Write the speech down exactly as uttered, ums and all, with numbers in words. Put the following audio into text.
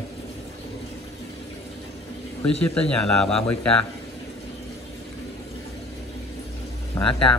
Phí ship tới nhà là ba mươi k. Mã cam.